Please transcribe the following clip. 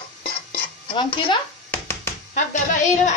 تمام كده. هبدا بقى إيه؟